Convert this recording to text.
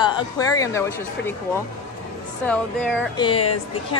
Aquarium there, which is pretty cool. So there is the